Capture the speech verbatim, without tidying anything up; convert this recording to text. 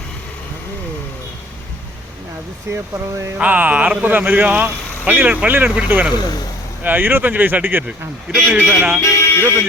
அது அதிசய பறவை. ஆ, அற்புத மிருகம். பள்ளியில் பள்ளியில் கூட்டிட்டு போனது. இருபத்தஞ்சு பைசா டிக்கெட்டு. இருபத்தஞ்சு பைசா, இருபத்தஞ்சு.